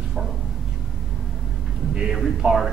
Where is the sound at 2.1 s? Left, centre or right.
Centre.